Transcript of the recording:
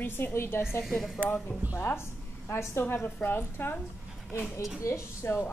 Recently dissected a frog in class. I still have a frog tongue in a dish, so.